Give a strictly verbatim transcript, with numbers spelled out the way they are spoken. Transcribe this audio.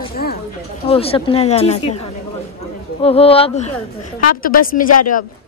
ओ सपना जाना था। ओहो अब आप तो बस में जा रहे हो अब।